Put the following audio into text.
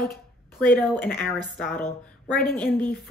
Like Plato and Aristotle, writing in the